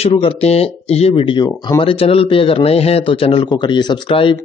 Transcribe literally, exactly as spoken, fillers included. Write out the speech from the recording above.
शुरू करते हैं ये वीडियो। हमारे चैनल पे अगर नए हैं तो चैनल को करिए सब्सक्राइब।